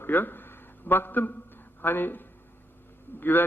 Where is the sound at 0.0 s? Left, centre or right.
Left.